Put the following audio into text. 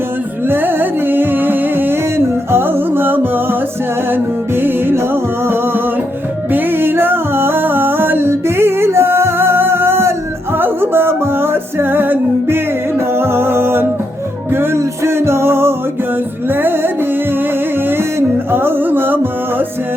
Gözlerin, ağlama sen Bilal, Bilal, Bilal, ağlama sen Bilal. Gülsün o gözlerin, ağlama sen.